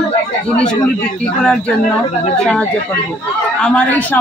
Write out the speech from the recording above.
জিনিসগুলি বিক্রি করার জন্য সাহায্য করব। আমার এই।